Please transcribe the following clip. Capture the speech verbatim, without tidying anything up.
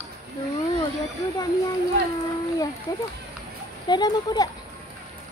Tuh, lihat kuda nih ya. Ya, dadah. Dadah sama kuda.